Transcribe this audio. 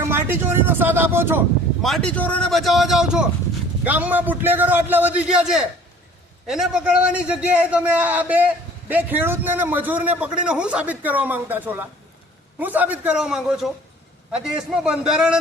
માટી ચોરીનો સાથ આપો છો, માટી ચોરોને બચાવવા જાઓ છો. ગામમાં બુટલેગરો આટલા વધી ગયા છે, એને પકડવાની જગ્યાએ તમે આ બે બે ખેડૂતને અને મજૂરને પકડીને હું સાબિત કરવા માંગતા છો? લા, હું સાબિત કરવા માંગો છો? આ દેશમાં બંધારણ.